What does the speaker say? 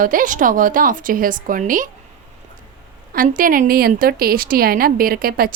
అయితే స్టవ్ అయితే ఆఫ్ చేసేసుకోండి. అంతేనండి, ఎంతో టేస్టీ అయిన బీరకాయ పచ్చడి.